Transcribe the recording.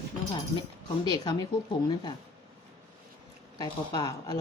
นี่ค่ะของเด็กค่ะไม่คลุกผงนั่นค่ะ ไก่เปล่าๆอร่อย